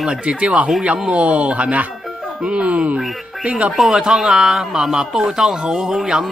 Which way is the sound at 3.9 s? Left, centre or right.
Centre.